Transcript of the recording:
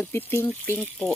Nagpipink-pink po.